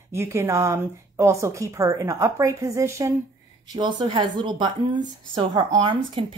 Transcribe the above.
You can also keep her in an upright position. She also has little buttons so her arms can